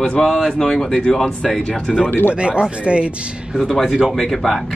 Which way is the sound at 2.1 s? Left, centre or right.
Left.